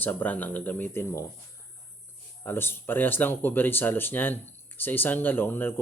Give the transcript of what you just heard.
Sa brand ang gagamitin mo. Halos parehas lang ang coverage halos niyan. Sa isang galong.